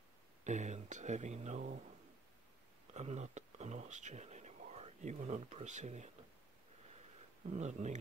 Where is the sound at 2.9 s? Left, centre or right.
Right.